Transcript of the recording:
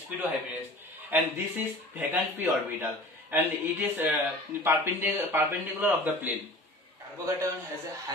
Sp2 hybridized, and this is vacant p orbital, and it is perpendicular of the plane. Carbocation has a